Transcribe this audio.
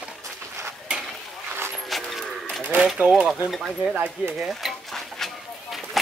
គេគោក៏ឃើញមុខអញគេដៃគៀគេ។